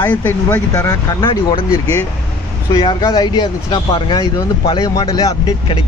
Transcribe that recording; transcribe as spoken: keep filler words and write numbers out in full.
ஆயிரத்தி ஐநூறுரூவாய்க்கு தரேன். கண்ணாடி உடஞ்சிருக்கு. ஸோ யாருக்காவது ஐடியா இருந்துச்சுன்னா பாருங்கள். இது வந்து பழைய மாடலு, அப்டேட் கிடைக்கும்.